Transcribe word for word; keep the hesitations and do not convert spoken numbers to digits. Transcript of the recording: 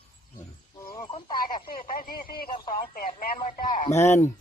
อืมคุณตากับซื้อแต่สี่สี่กับสองแปดแม่นบ่จ้า แมน